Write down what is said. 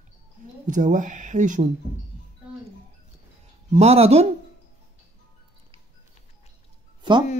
متوحش. مرض.